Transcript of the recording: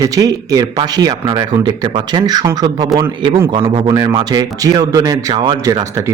এসেছি। এর পাশেই আপনারা এখন দেখতে পাচ্ছেন সংসদ ভবন এবং গণভবনের মাঝে জিয়া উদ্যানে যাওয়ার যে রাস্তাটি।